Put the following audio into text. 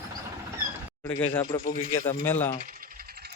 આપણે પૂગી ગયા હતા મેલા.